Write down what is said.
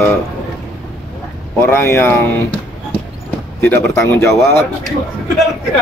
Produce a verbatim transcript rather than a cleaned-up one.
Orang yang tidak bertanggung jawab.